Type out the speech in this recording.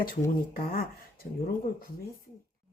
좋으니까 전 이런 걸 구매했습니다.